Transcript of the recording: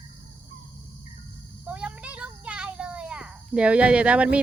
โบยังไม่ได้ลูกใหญ่เลยอ่ะ เดี๋ยวยายเดี๋ยวแต่มันมี